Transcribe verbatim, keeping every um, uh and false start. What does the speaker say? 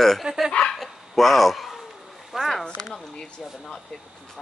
Wow. Wow. Seen on the news the other night, people complaining.